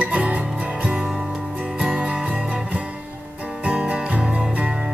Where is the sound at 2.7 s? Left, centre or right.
Right.